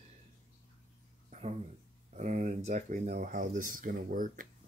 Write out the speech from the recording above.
I don't exactly know how this is going to work.